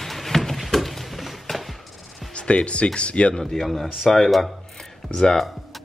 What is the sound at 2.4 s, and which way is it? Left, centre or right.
Speech, left.